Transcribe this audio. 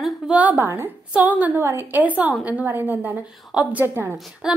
വേർബാണ്. Song എന്ന് പറയും, A song എന്ന് പറയുന്നത് എന്താണ്? ഒബ്ജക്റ്റ് ആണ്.